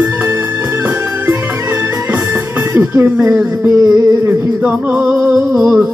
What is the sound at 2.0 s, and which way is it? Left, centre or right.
Speech, right.